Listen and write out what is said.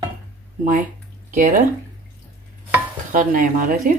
ማይ ገይረ ክኸድናዮ ማለት እዩ።